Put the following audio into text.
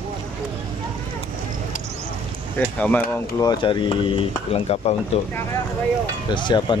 Okay, ramai orang keluar cari perlengkapan untuk persiapan.